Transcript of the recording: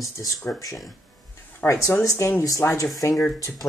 Description. Alright, so in this game you slide your finger to play.